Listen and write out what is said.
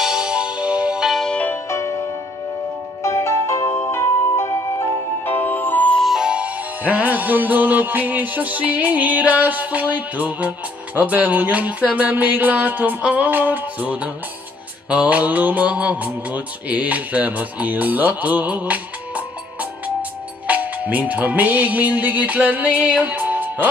Rád gondolok és a sírás folytogat, ha behunyom szemem, még látom arcodat. Hallom a hangot, s érzem az illatot, mintha még mindig itt lennél.